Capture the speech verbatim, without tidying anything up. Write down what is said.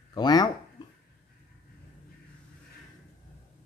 Cổ áo.